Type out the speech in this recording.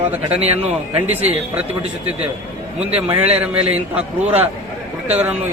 ಘಟನೆಯನ್ನು ಖಂಡಿಸಿ ಪ್ರತಿಭಟಿಸುತ್ತಿದ್ದೇವೆ. ಮುಂದೆ ಮಹಿಳೆಯರ ಮೇಲೆ ಇಂತಹ ಕ್ರೂರ ಕೃತ್ಯಗಳನ್ನು.